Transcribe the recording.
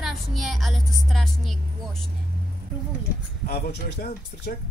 Strasznie, ale to strasznie głośne. Próbuję. A włączyłeś ten pstryczek?